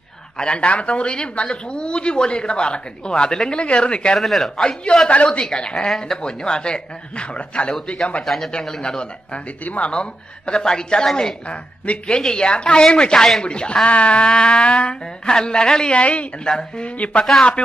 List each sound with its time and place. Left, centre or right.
0.4 s speech: left
4.1 s speech: centre
5.1 s speech: left
5.9 s speech: centre
6.2 s speech: left
8.2 s speech: centre
8.8 s speech: left
11.4 s speech: left
12.2 s speech: left
15.9 s speech: left